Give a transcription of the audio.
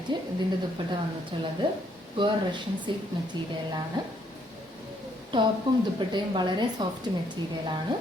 ഇതിന്റെ ദുപ്പട്ട വന്നിട്ടുള്ളത് pure Russian silk മെറ്റീരിയലാണ്. ടോപ്പും ദുപ്പട്ടയും വളരെ സോഫ്റ്റ് മെറ്റീരിയലാണ്.